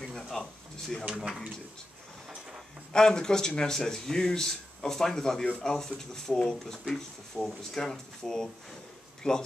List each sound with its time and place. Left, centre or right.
0.0 s speech: centre
1.0 s speech: centre
2.9 s speech: centre